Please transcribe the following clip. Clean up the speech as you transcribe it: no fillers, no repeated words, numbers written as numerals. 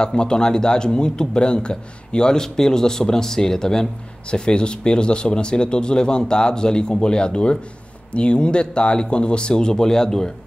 Tá com uma tonalidade muito branca. E olha os pelos da sobrancelha, tá vendo? Você fez os pelos da sobrancelha todos levantados ali com o boleador. E um detalhe quando você usa o boleador.